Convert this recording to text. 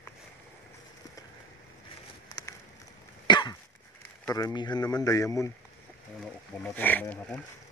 Karamihan naman diamond. Ano, ukbon natin mamayang hapon.